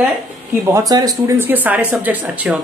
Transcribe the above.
है कि बहुत सारे स्टूडेंट्स के सारे सब्जेक्ट्स अच्छे होते।